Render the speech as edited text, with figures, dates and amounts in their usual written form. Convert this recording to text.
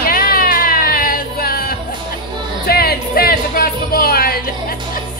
Yes! Tens, tens across the board.